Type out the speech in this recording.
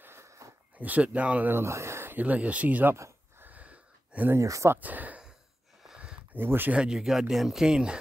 You sit down and then you let you seize up, and then you're fucked. And you wish you had your goddamn cane.